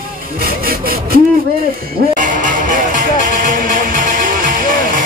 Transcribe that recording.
2 minutes.